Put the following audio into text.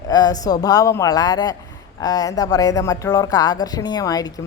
സ്വഭാവം വളരെ എന്താ പറയുന്നത്, മറ്റുള്ളവർക്ക് ആകർഷണീയമായിരിക്കും.